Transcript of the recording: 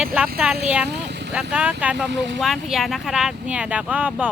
ล็ดลับการเลี้ยงแล้วก็การบำรุงว่านพญานาคราชเนี่ยดาวก็บอ